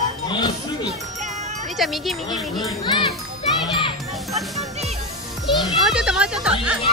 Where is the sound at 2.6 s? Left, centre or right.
Centre.